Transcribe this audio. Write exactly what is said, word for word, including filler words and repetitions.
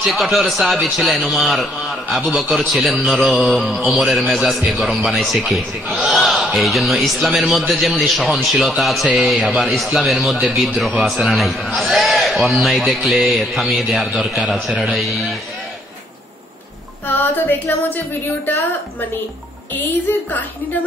কঠোর সাহাবী ছিলেন ওমর, আবু বকর ছিলেন নরম। ওমরের মেজাজকে গরম বানাইছে কে? এই জন্য ইসলামের মধ্যে যেমনি সহনশীলতা আছে, আবার ইসলামের মধ্যে বিদ্রোহ আছে না নাই? অন্যায় দেখলে থামিয়ে দেওয়ার দরকার আছে না নাই? তো দেখলাম হচ্ছে ভিডিওটা, মানে এই যে কাহিনীটা।